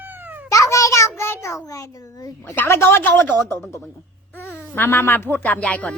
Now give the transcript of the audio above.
มา มา มาพูดตามยายก่อน